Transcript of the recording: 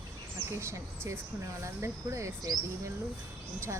Occasion చేసుకునే వాళ్ళందరికీ కూడా యేసయ్య దీవెనలు ఉంచాలి.